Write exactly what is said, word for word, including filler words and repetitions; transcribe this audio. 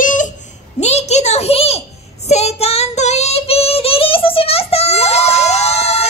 にきの日セカンドイーピーリリースしました。